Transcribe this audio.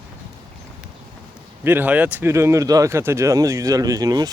Bir hayat, bir ömür daha katacağımız güzel bir günümüz.